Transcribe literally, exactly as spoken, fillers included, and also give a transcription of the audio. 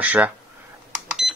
十。